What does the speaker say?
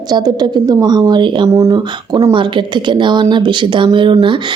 চাদরটা কিন্তু মহামারী এমনও কোনো মার্কেট থেকে নেওয়া না, বেশি দামেরও না।